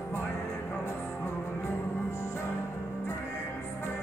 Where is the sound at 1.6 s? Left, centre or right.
Left.